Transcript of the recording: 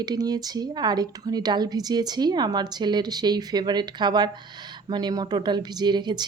কেটে নিয়েছি আর একটুখানি ডাল ভিজিয়েছি। আমার ছেলের সেই ফেভারিট খাবার মানে মটর ডাল ভিজিয়ে রেখেছি।